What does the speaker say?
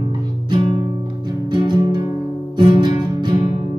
(no speech)